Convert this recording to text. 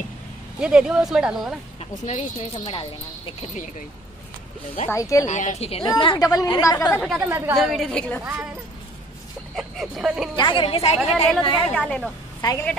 ये दे दियो, मैं उसमें डालूंगा ना। उसमें भी, इसमें भी, सब में डाल देना, दिक्कत नहीं है कोई। साइकिल ठीक है, डबल मीनिंग बात करता है, फिर कहता मैं वीडियो देख लो। क्या करेंगे साइकिल ले लो तो क्या ले लो साइकिल के।